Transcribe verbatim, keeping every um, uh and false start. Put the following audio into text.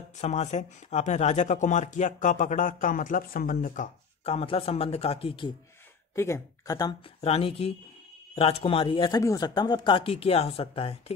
समास है। आपने राजा का कुमार किया, का पकड़ा, का मतलब संबंध का, का मतलब संबंध का की की, ठीक है, खत्म। रानी की राजकुमारी, ऐसा भी हो सकता है, मतलब का की क्या हो सकता है, ठीक।